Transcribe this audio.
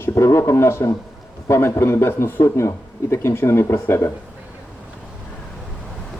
Пророком нашим, в пам'ять про Небесну Сотню і таким чином і про себе.